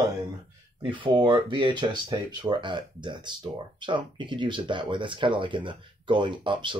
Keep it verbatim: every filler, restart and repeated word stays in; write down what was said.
Before V H S tapes were at death's door. So you could use it that way. That's kinda like in the going up. So.